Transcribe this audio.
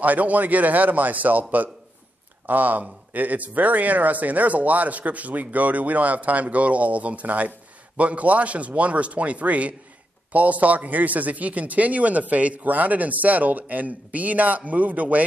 I don't want to get ahead of myself, but it's very interesting. And there's a lot of scriptures we can go to. We don't have time to go to all of them tonight. But in Colossians 1, verse 23, Paul's talking here. He says, if ye continue in the faith, grounded and settled, and be not moved away